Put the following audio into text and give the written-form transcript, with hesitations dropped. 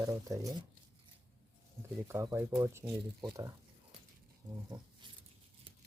తయారవుతాయి. ఇది కాపు అయిపోవచ్చింది, ఇది పూత.